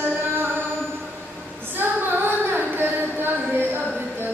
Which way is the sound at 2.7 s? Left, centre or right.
Right.